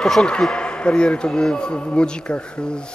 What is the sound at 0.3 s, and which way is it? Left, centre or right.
Speech, centre.